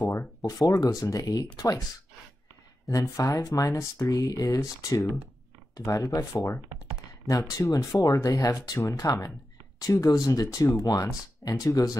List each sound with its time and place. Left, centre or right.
0.4 s speech: left
2.9 s speech: left